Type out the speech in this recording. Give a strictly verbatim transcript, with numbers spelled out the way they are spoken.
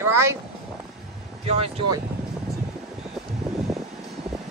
Right? If y'all enjoy.